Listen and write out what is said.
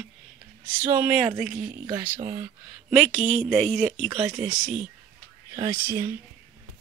Snowman, I think you guys saw him. Mickey, that you guys didn't see. You guys see him.